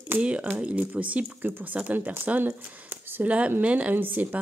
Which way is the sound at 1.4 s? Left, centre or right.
Right.